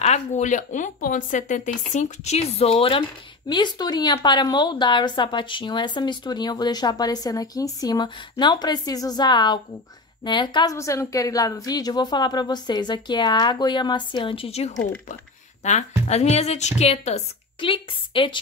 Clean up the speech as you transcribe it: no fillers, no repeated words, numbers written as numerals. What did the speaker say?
Agulha 1,75, tesoura, misturinha para moldar o sapatinho. Essa misturinha eu vou deixar aparecendo aqui em cima, não precisa usar álcool, né? Caso você não queira ir lá no vídeo, eu vou falar pra vocês. Aqui é água e amaciante de roupa, tá? As minhas etiquetas Clix.